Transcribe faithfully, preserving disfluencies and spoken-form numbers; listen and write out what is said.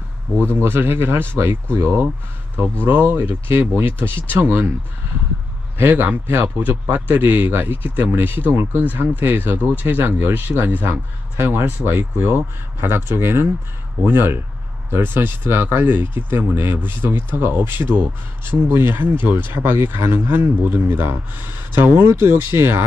모든 것을 해결할 수가 있고요. 더불어 이렇게 모니터 시청은 백 암페어 보조 배터리가 있기 때문에 시동을 끈 상태에서도 최장 열 시간 이상 사용할 수가 있고요. 바닥 쪽에는 온열, 열선 시트가 깔려 있기 때문에 무시동 히터가 없이도 충분히 한겨울 차박이 가능한 모드입니다. 자, 오늘 또 역시